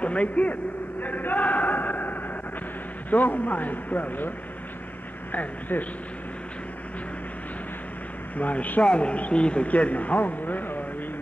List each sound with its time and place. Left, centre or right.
0.0 s speech: left
1.0 s a sound: left
3.1 s a man's voice: left
5.3 s a man's voice: left
8.4 s a man's voice: left